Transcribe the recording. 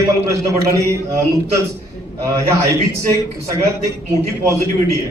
मला प्रश्न पडला आणि नुकतंच ह्या आयबीचे एक सगळ्यात एक मोठी पॉझिटिव्हिटी आहे.